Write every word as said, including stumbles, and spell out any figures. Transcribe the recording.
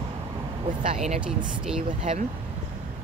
With that energy and stay with him.